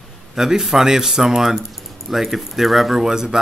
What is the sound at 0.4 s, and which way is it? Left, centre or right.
Speech, centre.